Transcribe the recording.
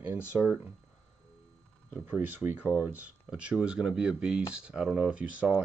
Insert. Those are pretty sweet cards. Achiuwa is going to be a beast. I don't know if you saw